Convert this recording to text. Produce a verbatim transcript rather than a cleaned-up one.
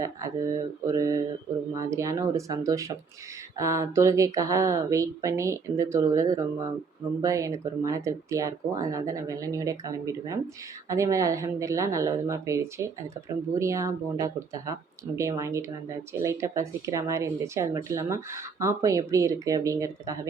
அது ஒரு ஒரு மாதிரியான ஒரு சந்தோஷம். தொழுகைக்காக வெயிட் பண்ணி இருந்து தொழுகிறது ரொம்ப ரொம்ப எனக்கு ஒரு மன திருப்தியாக இருக்கும். அதனால தான் நான் வெள்ளனையோடய கிளம்பிடுவேன். அதே மாதிரி அல்ஹம்துலில்லாஹ் நல்ல விதமாக போயிடுச்சு. அதுக்கப்புறம் பூரியா போண்டா கொடுத்தாங்க, அப்படியே வாங்கிட்டு வந்தாச்சு. லைட்டாக பசிக்கிற மாதிரி இருந்துச்சு. அது மட்டும் இல்லாமல் ஆப்பம் எப்படி இருக்குது அப்படிங்கிறதுக்காகவே.